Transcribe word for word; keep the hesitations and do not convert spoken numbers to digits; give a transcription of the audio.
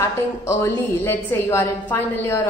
Starting early, let's say you are in final year.